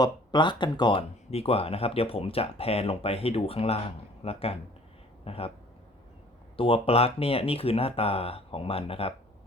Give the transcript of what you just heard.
ปลั๊กกันก่อนดีกว่านะครับ เดี๋ยวผมจะแพนลงไปให้ดูข้างล่างละกัน นะครับ ตัวปลั๊กเนี่ยนี่คือหน้าตาของมันนะครับ